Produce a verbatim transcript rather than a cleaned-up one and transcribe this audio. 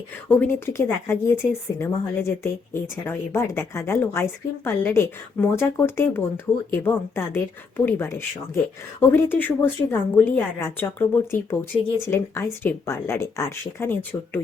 অভিনেত্রীকে দেখা গিয়েছে সিনেমা হলে যেতে। এছাড়াও এবার দেখা গেল আইসক্রিম পার্লারে মজা করতে বন্ধু এবং তাদের পরিবারের সঙ্গে। অভিনেত্রী শুভশ্রী গাঙ্গুলি আর রাজ চক্রবর্তী পৌঁছে গিয়েছিলেন আইসক্রিম পার্লারে, আর সেখানে ছোট্ট।